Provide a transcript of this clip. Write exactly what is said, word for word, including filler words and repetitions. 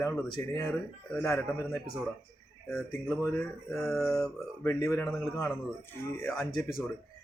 ഉള്ളത്. ശനി ഞായർ ലാലേട്ടൻ വരുന്ന എപ്പിസോഡാണ്. തിങ്കൾ മുതൽ വെള്ളി വരെയാണ് നിങ്ങൾ കാണുന്നത് ഈ അഞ്ച് എപ്പിസോഡ്.